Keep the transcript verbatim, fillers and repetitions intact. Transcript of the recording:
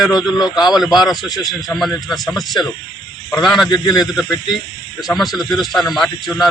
రోజుల్లో కావలి బార్ అసోసియేషన్కి సంబంధించిన సమస్యలు ప్రధాన జడ్జీలు ఎదుట పెట్టి ఈ సమస్యలు తీరుస్తానని మాటిచ్చి ఉన్నారు.